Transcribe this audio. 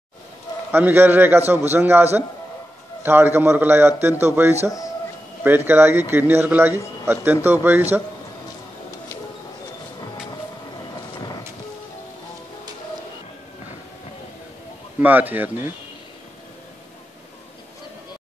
हामी गरिरहेका छौँ भुजङ्गासन। ढाड कम्मरको लागि अत्यन्त उपयोगी छ, पेटका लागि, किडनीहरूको लागि अत्यन्त उपयोगी छ। माथि हेर्ने।